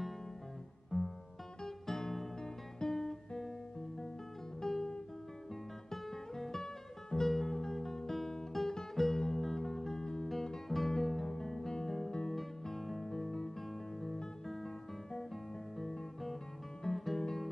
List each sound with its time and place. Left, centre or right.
0.9 s music: centre
1.6 s guitar: centre
4.6 s guitar: centre
6.6 s music: centre
15.8 s guitar: centre